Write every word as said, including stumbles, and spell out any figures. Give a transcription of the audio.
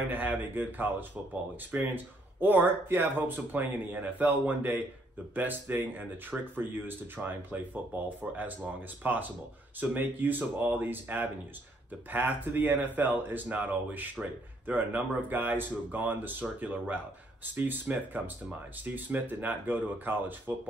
To have a good college football experience, or if you have hopes of playing in the N F L one day, the best thing and the trick for you is to try and play football for as long as possible. So make use of all these avenues. The path to the N F L is not always straight. There are a number of guys who have gone the circular route. Steve Smith comes to mind. Steve Smith did not go to a college football